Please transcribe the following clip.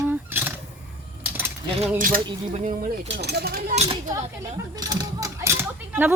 Yan yung iba, igiba niyo ng maliit, ano? Ayan, o, tingnan.